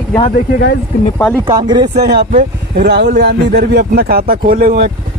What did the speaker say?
यहाँ देखिए गाइस, नेपाली कांग्रेस है यहाँ पे, राहुल गांधी इधर भी अपना खाता खोले हुए हैं।